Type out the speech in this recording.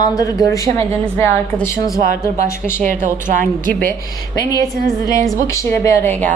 Zamandır görüşemediğiniz bir arkadaşınız vardır, başka şehirde oturan gibi ve niyetiniz, dileğiniz bu kişiyle bir araya gelmek.